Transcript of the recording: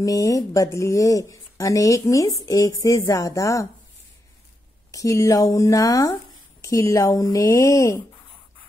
में बदलिए। अनेक मीन्स एक से ज्यादा। खिलौना, खिलौने।